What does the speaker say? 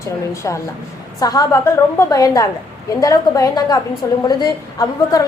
இன்ஷா அல்லாஹ். சஹாபாக்கள் ரொம்ப பயந்தாங்க. எந்த அளவுக்கு பயந்தாங்க அப்படின்னு சொல்லும் பொழுது அபூபக்கர்.